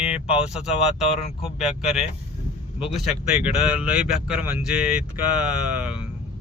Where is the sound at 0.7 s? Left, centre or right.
Left.